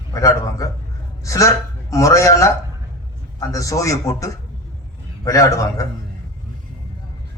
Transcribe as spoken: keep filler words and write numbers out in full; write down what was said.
விளையாடுவாங்க. சிலர் முறையான அந்த சோவியை போட்டு விளையாடுவாங்க.